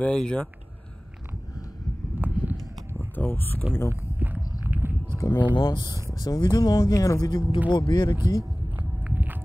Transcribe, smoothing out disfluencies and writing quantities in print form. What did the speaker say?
Velho já. Tá os caminhão. Os caminhão nosso. Vai ser um vídeo longo, hein? Era um vídeo de bobeira aqui.